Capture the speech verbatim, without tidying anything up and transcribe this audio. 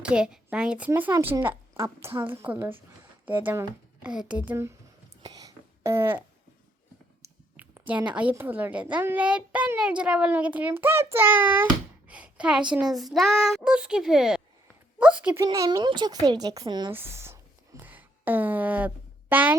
Ki ben getirmesem şimdi aptallık olur dedim. Ee, dedim. Ee, yani ayıp olur dedim ve ben evcil hayvanımı getireyim. Tata! Karşınızda buz küpü. Buz küpünü eminim çok seveceksiniz. Ee, ben